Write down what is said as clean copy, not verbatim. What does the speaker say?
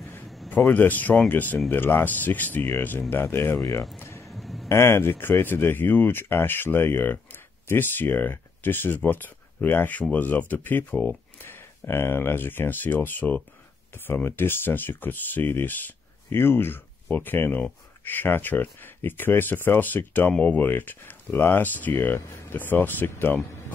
Probably the strongest in the last 60 years in that area. And it created a huge ash layer. This year, this is what reaction was of the people. And as you can see also, from a distance, you could see this huge volcano shattered. It creates a felsic dome over it. Last year, the felsic dome